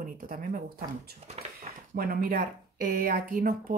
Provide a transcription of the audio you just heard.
Bonito, también me gusta mucho. Bueno, mirar, aquí nos